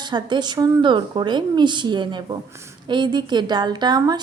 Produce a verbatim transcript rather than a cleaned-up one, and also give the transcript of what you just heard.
সাথে সুন্দর করে মিশিয়ে নেব। এইদিকে ডালটা আমার।